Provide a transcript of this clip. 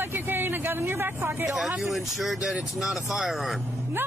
Like you're carrying a gun in your back pocket. Have you ensured that it's not a firearm? No.